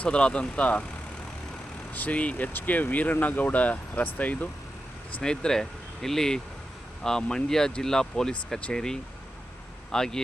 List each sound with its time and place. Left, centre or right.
0.0 s speech: centre
1.9 s speech: left
5.2 s speech: centre